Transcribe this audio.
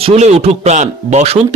জ্বলে উঠুক প্রাণ বসন্ত।